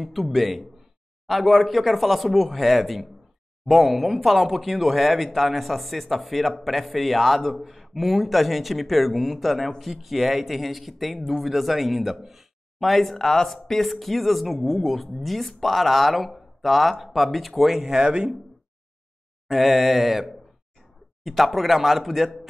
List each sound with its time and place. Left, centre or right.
0.0 s speech: centre
17.8 s speech: centre
19.4 s speech: centre